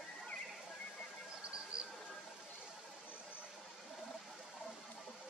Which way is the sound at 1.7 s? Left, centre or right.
Right.